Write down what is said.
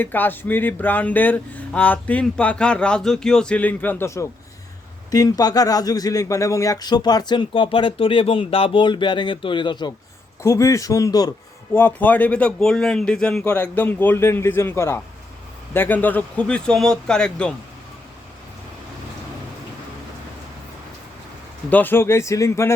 কাশ্মীরি ব্র্যান্ডের তিন পাখার রাজকীয় সিলিং ফ্যান দর্শক, তিন পাখার রাজকীয় সিলিং ফ্যান এবং 100% কপারের তৈরি এবং ডাবল বেয়ারিংয়ের তৈরি দর্শক, খুবই সুন্দর। অফ হোয়াইটের ভিতরে গোল্ডেন ডিজাইন করা, একদম গোল্ডেন ডিজাইন করা। দেখেন দর্শক, খুবই চমৎকার একদম। দর্শক, এই সিলিং ফ্যানের